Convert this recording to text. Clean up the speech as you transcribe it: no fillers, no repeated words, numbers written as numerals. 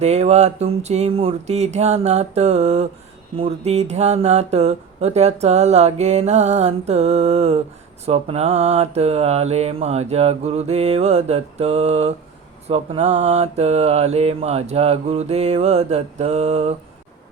देवा तुमची मूर्ती ध्यानात, मूर्ती ध्यानात, त्याचा लागेना अंत. स्वप्नात आले माझ्या गुरुदेव दत्त, स्वप्नात आले माझ्या गुरुदेव दत्त.